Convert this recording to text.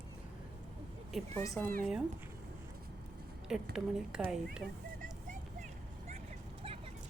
ഇപ്പോൾ സമയം 8 മണിക്കായിട്ടോ.